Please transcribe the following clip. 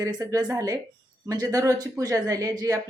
सगळं झालंय, म्हणजे दररोजची पूजा झाली आहे जी आपली.